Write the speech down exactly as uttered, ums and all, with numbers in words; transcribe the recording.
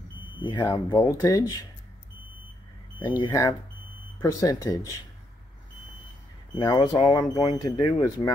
You have voltage and you have percentage. Now is all I'm going to do is mount.